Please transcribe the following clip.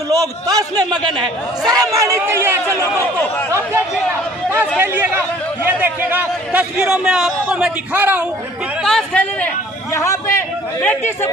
लोग ताश में मगन है, शर्म आनी चाहिए ऐसे लोगों को। आप देखिएगा, ताश खेलिएगा, ये देखिएगा तस्वीरों में आपको मैं दिखा रहा हूँ कि ताश खेल रहे हैं। यहाँ पे बेटी से।